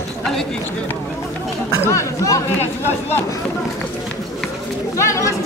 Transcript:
Dale, Vicky. Ayuda, ayuda.